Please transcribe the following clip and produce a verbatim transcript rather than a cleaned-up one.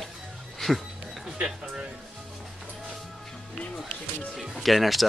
Yeah, right. Cream of chicken soup. Getting our stuff.